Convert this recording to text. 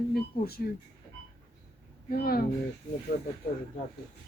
Не кушаю. Нема. Ну, треба теж дати.